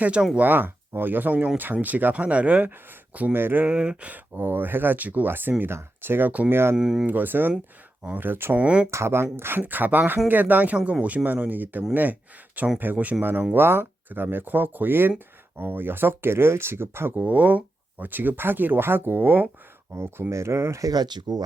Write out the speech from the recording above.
세 정과 여성용 장지갑 하나를 구매를 해가지고 왔습니다. 제가 구매한 것은 그래서 총 가방 한 개당 현금 50만 원이기 때문에 총 150만 원과 그 다음에 코어코인 6개를 지급하기로 하고 구매를 해가지고.